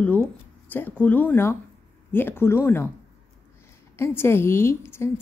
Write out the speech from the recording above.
تأكلون، يأكلون. أنتهي.